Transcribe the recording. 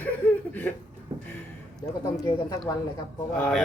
เดี๋ยวก็ต้องเจอกันทักวันเลยครับ เพราะว่า